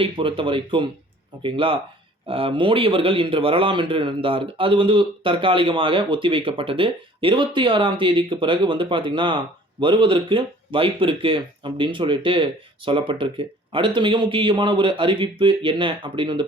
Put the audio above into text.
பொறுத்த வரைக்கும் ஓகேங்களா, மோடி அவர்கள் இன்று வரலாம் என்று இருந்தார். அது வந்து தற்காலிகமாக ஒத்திவைக்கப்பட்டது. 26ஆம் தேதிக்கு பிறகு வந்து பார்த்தீங்கன்னா வருவதற்கு வாய்ப்பு இருக்கு அப்படின்னு சொல்லிட்டு சொல்லப்பட்டிருக்கு. அடுத்து மிக முக்கியமான ஒரு அறிவிப்பு என்ன அப்படின்னு வந்து